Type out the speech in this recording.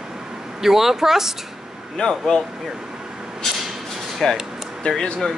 You want it pressed? No, well, here. Okay. There is no